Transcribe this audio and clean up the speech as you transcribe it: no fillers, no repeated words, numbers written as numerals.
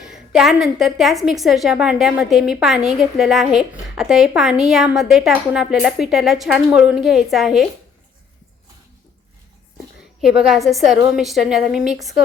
त्यानंतर त्याच मिक्सरच्या भांड्यामध्ये मी पाणी घेतलेलं आहे. आता हे पाणी यामध्ये टाकून आपल्याला पिठाला छान मळून घ्यायचं आहे. हे बघा, असं सर्व मिश्रण आता मी मिक्स.